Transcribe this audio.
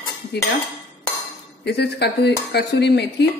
Jeera. This is kasuri methi.